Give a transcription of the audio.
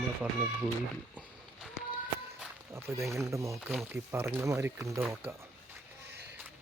നമ്മൾ പറഞ്ഞ വീട്. അപ്പോൾ ഇതെങ്ങനെയുണ്ട് നോക്കാം നമുക്ക്. ഈ പറഞ്ഞ മാതിരിക്ക് ഉണ്ടോ നോക്കാം.